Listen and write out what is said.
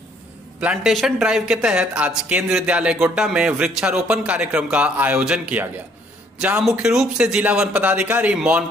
Plantation drive के तहत आज केंद्रीय विद्यालय गोड्डा में वृक्षारोपण कार्यक्रम का आयोजन किया गया, जहां मुख्य रूप से जिला वन पदाधिकारी मौन।